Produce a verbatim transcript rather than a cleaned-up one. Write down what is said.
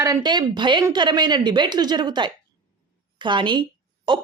అంటే భయంకరమైన డిబేట్లు జరుగుతాయి. కానీ.